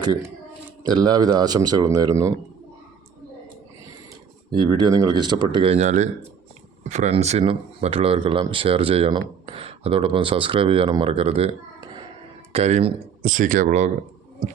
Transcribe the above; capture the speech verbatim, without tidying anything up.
എല്ലാവിധ ആശംസകളും നേരുന്നു. ഈ വീഡിയോ നിങ്ങൾക്ക് ഇഷ്ടപ്പെട്ട് കഴിഞ്ഞാൽ ഫ്രണ്ട്സിനും മറ്റുള്ളവർക്കെല്ലാം ഷെയർ ചെയ്യണം. അതോടൊപ്പം സബ്സ്ക്രൈബ് ചെയ്യാനും മറക്കരുത്. Kareem C K blog.